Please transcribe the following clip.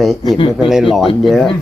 อิดมันก็เลยหลอนเยอะ